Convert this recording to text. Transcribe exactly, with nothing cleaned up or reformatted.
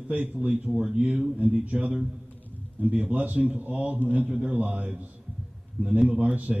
Faithfully toward you and each other, and be a blessing to all who enter their lives. In the name of our Savior.